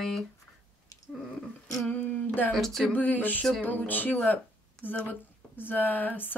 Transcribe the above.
Да, но ты бы еще получила за.